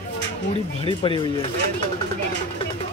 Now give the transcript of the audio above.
पूरी भरी पड़ी हुई है।